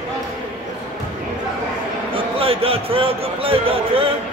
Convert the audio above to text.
Good play, Dontrell. Good play, Dontrell.